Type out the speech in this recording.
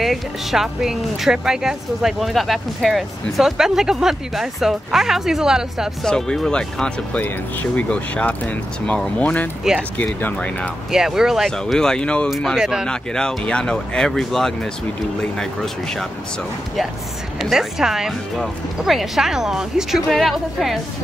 Big shopping trip, I guess, was like when we got back from Paris. So it's been like a month, you guys. So our house needs a lot of stuff. So we were like contemplating, should we go shopping tomorrow morning or just get it done right now? Yeah, we were like, so we were like, you know what, we might as well knock it out. And y'all know every Vlogmas we do late night grocery shopping, so yes. And this time well. We're bringing Shine along. He's trooping it out with his parents.